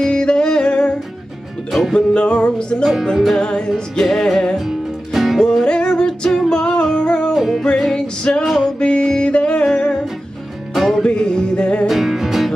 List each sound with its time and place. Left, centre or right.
0.0 s music: left
1.7 s music: centre
2.0 s music: left
2.8 s music: centre
3.3 s music: left
4.0 s music: centre
4.6 s music: centre
5.4 s music: centre
5.7 s music: left
7.3 s music: centre
7.9 s music: left
10.7 s music: centre
11.1 s music: left
11.9 s music: centre